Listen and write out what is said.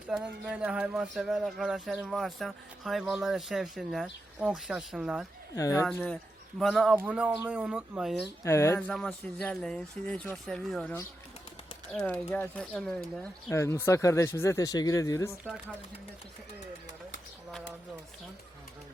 Böyle hayvansever arkadaşlarım varsa hayvanları sevsinler, okşasınlar. Evet. Yani bana abone olmayı unutmayın. Evet. Her zaman sizlerleyim. Sizi çok seviyorum. Evet, gerçekten öyle. Evet, Musa kardeşimize teşekkür ediyoruz. Musa kardeşimize teşekkür ediyoruz. Allah razı olsun.